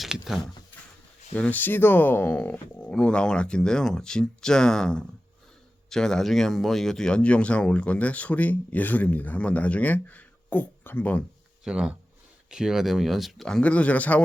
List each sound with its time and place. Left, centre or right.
0.0 s a sound: centre
1.3 s speech: left
11.6 s speech: centre
13.6 s speech: centre